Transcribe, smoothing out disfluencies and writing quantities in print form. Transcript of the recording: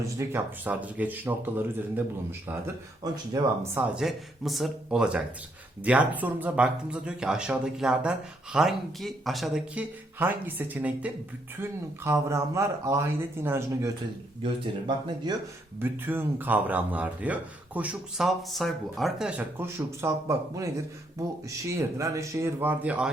Yapmışlardır. Geçiş noktaları üzerinde bulunmuşlardır. Onun için cevabımız sadece Mısır olacaktır. Diğer bir sorumuza baktığımızda diyor ki aşağıdaki hangi seçenekte bütün kavramlar ahiret inancını gösterir? Bak ne diyor? Bütün kavramlar diyor. Koşuk, saf, saygu. Arkadaşlar koşuk, saf, bak bu nedir? Bu şiirdir. Hani şiir var diye.